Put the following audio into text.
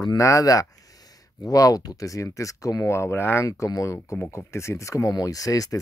Nada. Wow, tú te sientes como Abraham, te sientes como Moisés, te